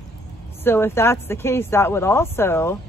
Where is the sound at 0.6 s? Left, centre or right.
Centre.